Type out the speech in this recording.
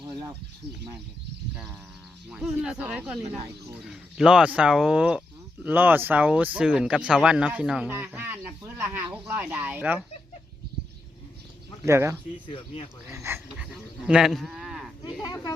เออ เราซื้อมาเลย กะ ผืนละเท่าไหร่ก่อนนี่นะ หลายคน รอสาวชื่นกับสาววันเนาะพี่น้อง หน้าฮ้านน่ะผืนละ 500-600 ได้ แล้ว เลือกเอา สีเสื้อเมียข่อย นั่น แ